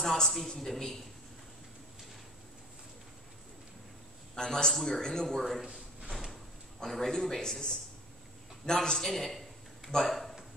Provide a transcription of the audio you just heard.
Not speaking to me. Unless we are in the Word on a regular basis, not just in it, but